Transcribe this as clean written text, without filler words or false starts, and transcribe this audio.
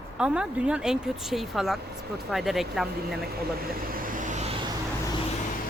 Ama dünyanın en kötü şeyi falan Spotify'da reklam dinlemek olabilir.